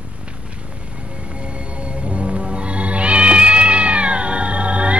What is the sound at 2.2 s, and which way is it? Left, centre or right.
Cat, right.